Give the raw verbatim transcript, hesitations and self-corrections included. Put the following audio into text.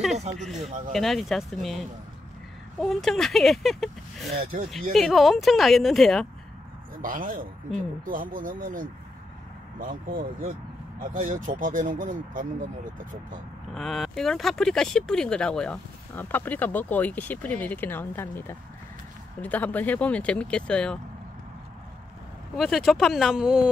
살던데요, 나가. 개나리 자스민. 엄청나게. 네, 저 뒤에 이거 엄청나겠는데요. 많아요. 진짜 음. 또 한 번 하면은 많고, 여, 아까 여 조파 배놓은 거는 받는 거 모르겠다, 조파. 아, 이거는 파프리카 씨 뿌린 거라고요. 아, 파프리카 먹고 이게 씨 뿌리면 이렇게 나온답니다. 우리도 한번 해보면 재밌겠어요. 그래서 조팝나무.